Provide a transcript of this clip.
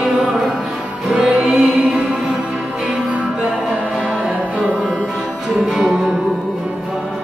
Great in battle, Jehovah.